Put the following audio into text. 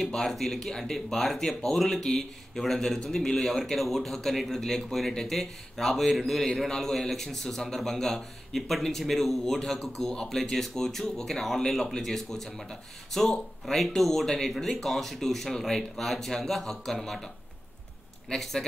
భారతీయులకి అంటే భారతీయ పౌరులకి ఇవ్వడం జరుగుతుంది. మీలో ఎవరికైనా ఓటు హక్కు అనేటువంటిది లేకపోయినట్టయితే రాబోయే 2024 ఎలక్షన్స్ సందర్భంగా ఇప్పటి నుంచి మీరు ఓటు హక్కుకు అప్లై చేసుకోవచ్చు. ఓకేనా, ఆన్లైన్లో అప్లై చేసుకోవచ్చు అనమాట. So right to vote అనేటువంటిది కాన్స్టిట్యూషనల్ రైట్, రాజ్యాంగ హక్కు అనమాట. నెక్స్ట్.